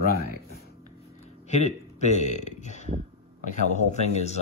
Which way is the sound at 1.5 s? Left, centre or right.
Centre.